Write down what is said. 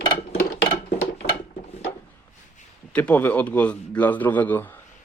Typowy odgłos dla zdrowego.